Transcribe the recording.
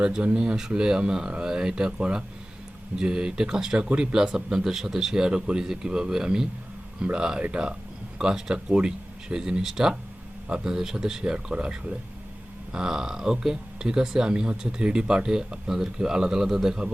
জন্যই আসলে আমার এটা করা, যে এটা কাজটা করি, প্লাস আপনাদের সাথে শেয়ারও করি যে কীভাবে আমরা এটা কাজটা করি, সেই জিনিসটা আপনাদের সাথে শেয়ার করা আসলে। ওকে, ঠিক আছে, আমি হচ্ছে 3D পার্টে আপনাদেরকে আলাদা আলাদা দেখাবো।